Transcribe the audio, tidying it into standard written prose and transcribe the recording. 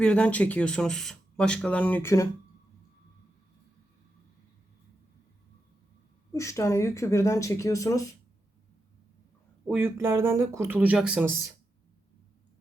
Birden çekiyorsunuz başkalarının yükünü. 3 tane yükü birden çekiyorsunuz. O yüklerden de kurtulacaksınız.